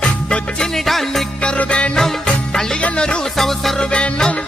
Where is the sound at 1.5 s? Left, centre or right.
Left.